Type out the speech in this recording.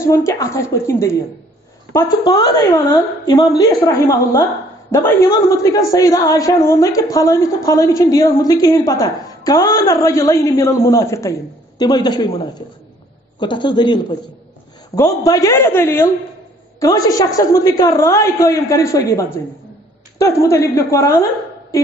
ووٚن کہِ اَتھ آسہِ پٔتۍ کِنۍ دلیٖل۔ پتہٕ چھُ پانے ونان امام لیث رحمہ اللہ، دپان یِمن متعلق سیدہ عائشہ ووٚن نا کہِ فلٲنِس تہٕ فلٲنِس چھِنہٕ دیٖنس متعلق کِہیٖنۍ پتہ، کان الرجلین من المنافقین، تِم ٲسۍ دۄشوے منافق۔ گوٚو تتھ ٲس دلیٖل پٔتۍ کِنۍ۔ گوٚو بغیر دلیٖل کٲنٛسہِ شخصس متعلق کانٛہہ راے قٲیِم کرٕنۍ، سۄے گٔے بدظٲنی۔ تٔتھۍ متعلق لیوٚکھ قرآنن۔